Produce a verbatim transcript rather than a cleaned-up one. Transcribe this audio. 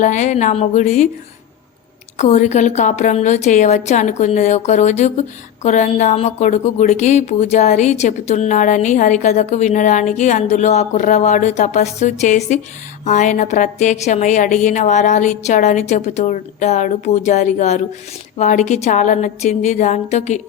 నా మొగుడి కోరికలు కాపురంలో చేయవచ్చు అనుకుంది. ఒకరోజు కురందామ కొడుకు గుడికి పూజారి చెబుతున్నాడని హరికథకు వినడానికి, అందులో ఆ కుర్రవాడు తపస్సు చేసి ఆయన ప్రత్యక్షమై అడిగిన వరాలు ఇచ్చాడని చెబుతుంటాడు పూజారి గారు. వాడికి చాలా నచ్చింది. దాంతో.